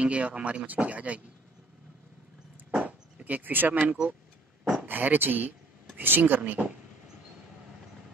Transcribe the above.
और हमारी मछली आ जाएगी, क्योंकि एक फिशरमैन को धैर्य चाहिए फिशिंग करने के लिए।